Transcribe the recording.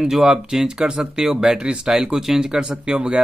जो आप चेंज कर सकते हो, बैटरी स्टाइल को चेंज कर सकते हो वगैरह।